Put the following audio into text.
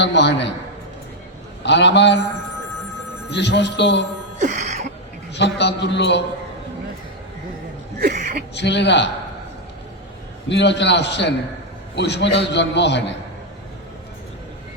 জন্ম হয় নাই। আর আমার যে সমস্ত সন্তানতুল্য ছেলেরা নির্বাচনে আসছেন, ওই সময় তাদের জন্ম হয় না।